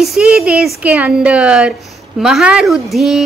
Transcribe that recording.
इसी देश के अंदर महारुद्धि।